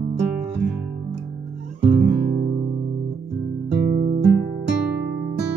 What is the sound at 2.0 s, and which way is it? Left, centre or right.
Guitar, right.